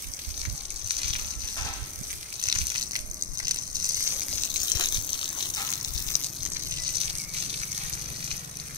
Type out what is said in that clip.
(no speech)